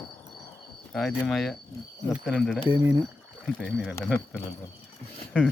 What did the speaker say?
കാര്യമായ നിർത്തലുണ്ട് ഇവിടെ. തേമീൻ. തേമീനല്ല, നിർത്തലല്ലോ.